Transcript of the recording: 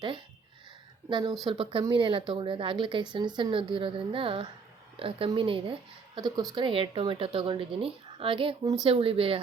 ನಾನು ಸ್ವಲ್ಪ ಕಮ್ಮಿನೇ ಎಲ್ಲ ತೊಗೊಂಡಿರೋದು. ಹಾಗಲಕಾಯಿ ಸಣ್ಣ ಸಣ್ಣದು ಇರೋದ್ರಿಂದ ಕಮ್ಮಿನೇ ಇದೆ, ಅದಕ್ಕೋಸ್ಕರ 2 ಟೊಮೆಟೊ ತೊಗೊಂಡಿದ್ದೀನಿ. ಹಾಗೆ ಹುಣಸೆ ಹುಳಿ ಬೇರೆ.